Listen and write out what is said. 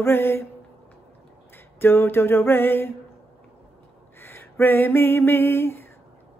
Re, do, do, do, re, re, mi, mi.